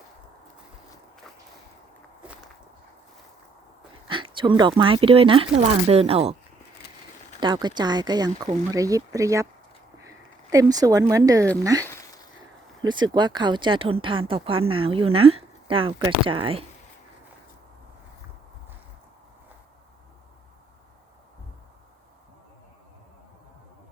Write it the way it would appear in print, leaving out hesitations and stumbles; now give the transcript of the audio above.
ชมดอกไม้ไปด้วยนะ ระหว่างเดินออก ดาวกระจายก็ยังคงระยิบระยับ เต็มสวนเหมือนเดิมนะ รู้สึกว่าเขาจะทนทานต่อความหนาวอยู่นะ ดาวกระจาย